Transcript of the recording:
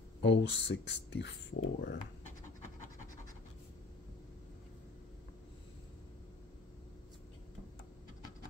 064.